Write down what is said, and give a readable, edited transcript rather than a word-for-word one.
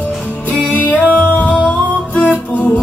Ia o te pō.